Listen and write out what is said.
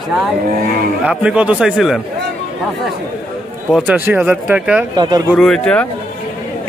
আপনি কত চাইছিলেন? 85,000 টাকা কাকার গরু এটা।